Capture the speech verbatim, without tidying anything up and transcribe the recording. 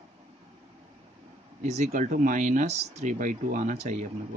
is equal to minus three by two आना चाहिए अपने को।